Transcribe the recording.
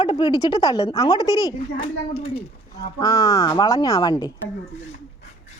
അങ്ങോട്ട് പിടിച്ചിട്ട് തള്ളു, അങ്ങോട്ട് തിരി. ആ, വളഞ്ഞാ വണ്ടി.